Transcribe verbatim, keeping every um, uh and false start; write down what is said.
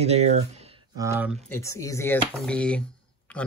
There. Um, it's easy as can be.